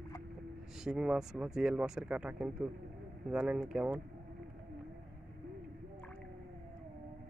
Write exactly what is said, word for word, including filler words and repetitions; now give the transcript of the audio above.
শিং মাছ বা জিওল মাছের কাঁটা কিন্তু জানেনই কেমন।